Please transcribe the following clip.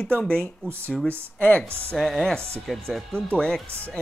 E também o Series X, S, quer dizer, tanto X,